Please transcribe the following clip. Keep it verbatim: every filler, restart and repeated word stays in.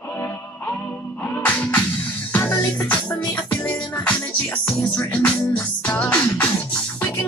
I believe it's up for me, I feel it in our energy. I see it's written in the stars. We can.